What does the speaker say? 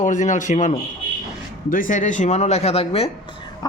Original শিমানো, দুই সাইডে শিমানো লেখা থাকবে।